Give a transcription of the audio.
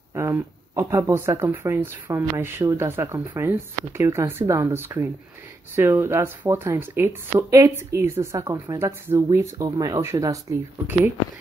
upper bust circumference from my shoulder circumference. Okay, we can see that on the screen. So that's 4 times 8. So 8 is the circumference, that is the width of my off shoulder sleeve. Okay.